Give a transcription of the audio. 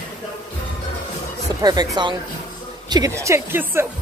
It's the perfect song. You get to take yourself.